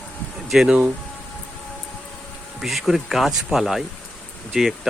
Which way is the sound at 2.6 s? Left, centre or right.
Centre.